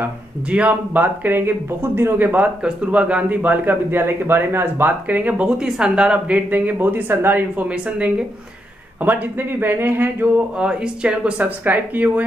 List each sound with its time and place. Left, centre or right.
0.0 s speech: centre
10.6 s speech: centre